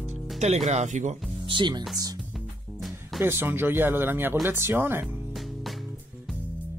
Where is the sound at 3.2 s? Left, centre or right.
Right.